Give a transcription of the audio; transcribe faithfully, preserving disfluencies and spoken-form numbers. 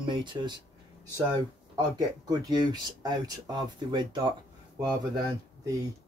Meters, so I'll get good use out of the red dot rather than the